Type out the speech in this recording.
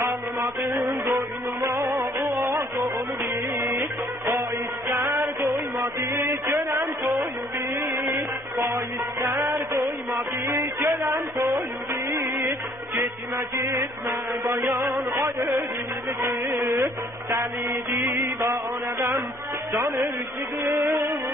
Almadın qoynuma o qolumu, o işler koymadı görən toyumu, o işler koymadı görən toyumu. Getmə, getmə, dayan, ay ölümlü, dəli divanədən can ölçüdü.